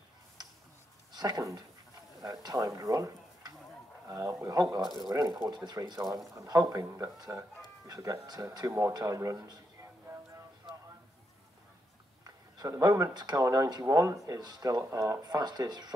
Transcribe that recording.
Second timed run. We hope that we're only 2:45, so I'm hoping that we shall get two more time runs. So at the moment, car 91 is still our fastest.